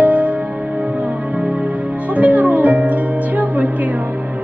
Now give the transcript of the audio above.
허밍으로 채워볼게요.